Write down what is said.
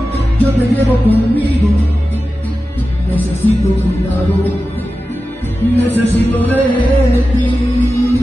Yo te llevo conmigo, necesito cuidado, necesito de ti.